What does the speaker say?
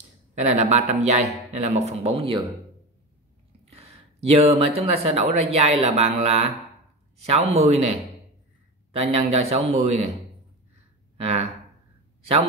Cái này là 300 giây, nên là 1/4 giờ. Giờ mà chúng ta sẽ đổi ra giây là bằng là 60 này, ta nhân cho 60 này. 60.